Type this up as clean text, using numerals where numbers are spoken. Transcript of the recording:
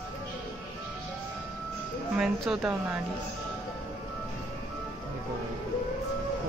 我们坐到哪里？那个。